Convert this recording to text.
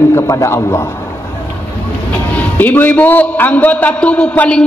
Kepada Allah. Ibu-ibu, anggota tubuh paling